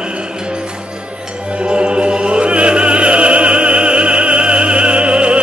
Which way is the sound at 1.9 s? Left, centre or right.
Right.